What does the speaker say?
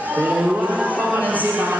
Pero igual va para encima.